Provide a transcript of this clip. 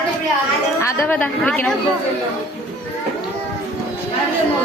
അഥവാ വിളിക്കണം.